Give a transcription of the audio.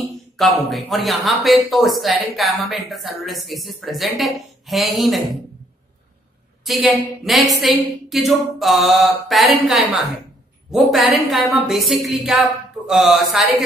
कम हो गई। और यहां पे तो स्क्लेरेन्काइमा में intercellular spaces present है ही नहीं, ठीक है। नेक्स्ट थिंग कि जो पैरेन्काइमा है वो पैरेन्काइमा बेसिकली क्या सारे के